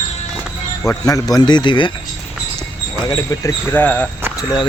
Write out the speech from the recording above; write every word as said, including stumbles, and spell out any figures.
ಒಟ್ನಲ್ಲಿ ಬಂದಿದ್ದೀವಿ. ಒಳಗಡೆ ಬಿಟ್ಟರೆ ತೀರಾ ಚಲೋ.